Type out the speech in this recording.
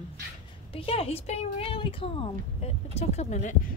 But yeah, he's been really calm. It took a minute.